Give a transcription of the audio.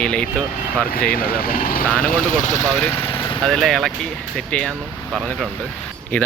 ഈ lathe work ചെയ്യുന്നത്. അപ്പം സാധനം കൊണ്ട് കൊടുത്തപ്പോൾ അവർ അതെല്ലാം ഇളക്കി സെറ്റ് ചെയ്യാമെന്ന് പറഞ്ഞിട്ടുണ്ട്.